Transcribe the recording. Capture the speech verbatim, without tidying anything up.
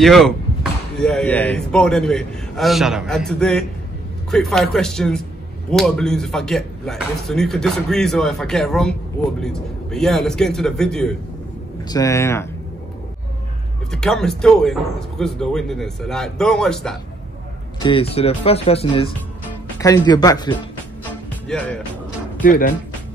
Yo. Yeah, yeah, yeah. He's bald anyway. Um, Shut up, man. And today, quick fire questions, water balloons. If I get, like, if Sanuka disagrees or if I get it wrong, water balloons. But yeah, let's get into the video. If the camera's tilting, it's because of the wind in it. So like, don't watch that. Okay, so the first question is, can you do a backflip? Yeah, yeah. Do it then.